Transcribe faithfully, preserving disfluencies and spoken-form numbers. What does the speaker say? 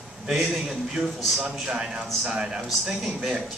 Bathing in beautiful sunshine outside, I was thinking back.